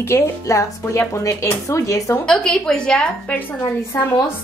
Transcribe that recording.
Así que las voy a poner en su yeso. Ok, pues ya personalizamos.